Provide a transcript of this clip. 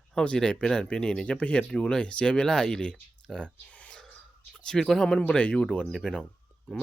เฮาสิได้ไปนั่นไปนี่นี่อย่าไปเฮ็ดอยู่เลยเสียเวลาอีหลี ชีวิตคนเรามันบ่ได้อยู่โดนเด้พี่น้อง